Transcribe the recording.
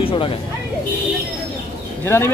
200 টাকা। যেটা।